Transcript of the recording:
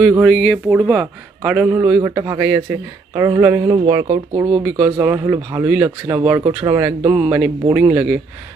ওই ঘরে গিয়ে পড়বা, কারণ হলো ওই ঘরটা ফাঁকাই আছে। কারণ হলো আমি এখানে ওয়ার্কআউট করবো, because আমার হলো ভালোই লাগছে না ওয়ার্কআউট ছাড়া, আমার একদম মানে বোরিং লাগে।